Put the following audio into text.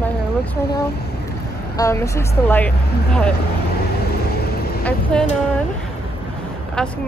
My hair looks right now. It's just the light, but I plan on asking